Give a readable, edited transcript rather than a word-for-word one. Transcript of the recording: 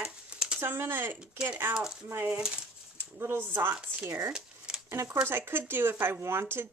So I'm going to get out my little Zots here. And of course I could do, if I wanted